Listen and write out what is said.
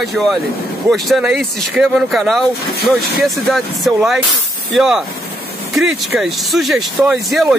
Magioli. Gostando aí, se inscreva no canal, não esqueça de dar seu like e ó, críticas, sugestões e elogios.